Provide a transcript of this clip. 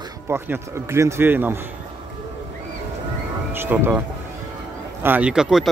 Пахнет глинтвейном. Что-то. А, и какой-то